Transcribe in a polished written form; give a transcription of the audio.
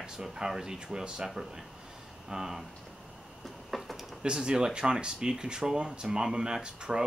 So it powers each wheel separately. This is the electronic speed control. It's a MambaMax Pro.